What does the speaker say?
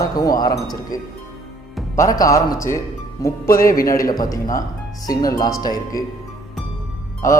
பறக்கவும் ஆரம்பிச்சிருக்கு. பறக்க ஆரம்பித்து 30 வினாடியில் பார்த்தீங்கன்னா சிக்னல் லாஸ்ட் ஆகிருக்கு. அதாவது.